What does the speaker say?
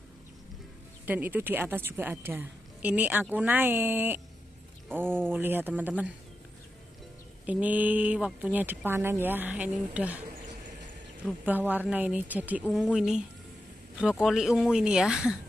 Dan itu di atas juga ada. Ini aku naik. Oh, lihat teman-teman. Ini waktunya dipanen ya. Ini udah berubah warna ini jadi ungu ini. Brokoli ungu ini ya.